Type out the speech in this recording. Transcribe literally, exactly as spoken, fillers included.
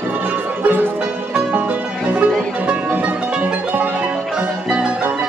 (no speech)